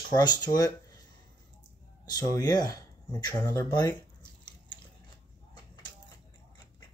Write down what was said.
Crust to it. So yeah, let me try another bite.